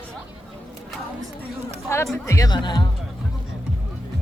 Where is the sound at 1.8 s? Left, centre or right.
Left.